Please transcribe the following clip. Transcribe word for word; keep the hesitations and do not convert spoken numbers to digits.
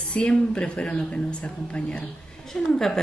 Siempre fueron los que nos acompañaron. Yo nunca